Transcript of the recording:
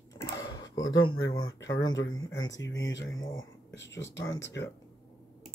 But I don't really want to carry on doing NTV News anymore. It's just time to get.